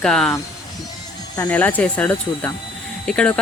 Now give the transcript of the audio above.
ఇంకా తను ఎలా చేశాడో చూద్దాం. ఇక్కడ ఒక